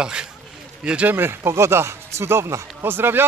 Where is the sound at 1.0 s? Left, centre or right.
Right.